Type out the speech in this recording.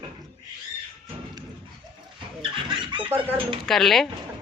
ऊपर कर लो। कर लें।